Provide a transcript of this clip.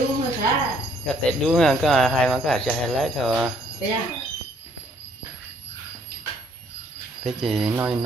Koj tes dub koj hais mas koj tsis hais laib dhau. Peb ces noj li no.